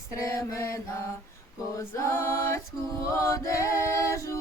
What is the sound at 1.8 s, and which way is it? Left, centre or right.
A capella, left.